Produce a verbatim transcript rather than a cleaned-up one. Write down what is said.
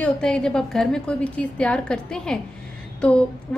होता है कि जब आप घर में कोई भी चीज़ तैयार करते हैं तो।